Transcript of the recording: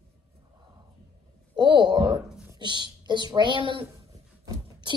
Or just this random.